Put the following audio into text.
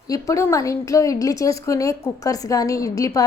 ఇప్పుడు మన ఇంట్లో ఇడ్లీ చేసుకునే కుక్కర్స్ కానీ ఇడ్లీ.